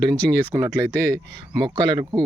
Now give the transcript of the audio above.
Drenching చేసుకున్నట్లయితే మొక్కలకు.